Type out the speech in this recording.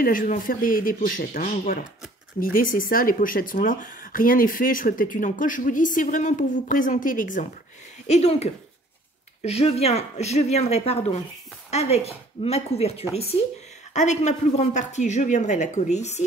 Là, je vais en faire des pochettes, hein, voilà. L'idée, c'est ça, les pochettes sont là. Rien n'est fait, je ferai peut-être une encoche. Je vous dis, c'est vraiment pour vous présenter l'exemple. Et donc, je viendrai, pardon, avec ma couverture ici. Avec ma plus grande partie, je viendrai la coller ici.